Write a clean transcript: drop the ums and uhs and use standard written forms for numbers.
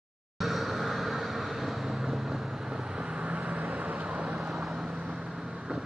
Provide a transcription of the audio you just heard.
(no speech)